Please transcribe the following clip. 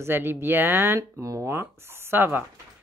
Vous allez bien? Moi, ça va.